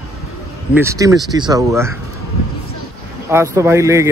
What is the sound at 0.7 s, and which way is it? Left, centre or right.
Speech, centre.